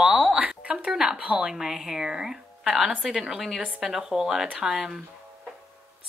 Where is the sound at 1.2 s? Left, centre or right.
Right.